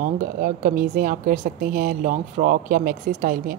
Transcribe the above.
Long कमीज़ें आप कर सकते हैं, लॉन्ग फ्रॉक या मैक्सी स्टाइल में।